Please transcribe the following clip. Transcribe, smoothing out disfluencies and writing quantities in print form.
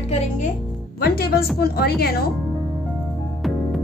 करेंगे 1 tablespoon oregano.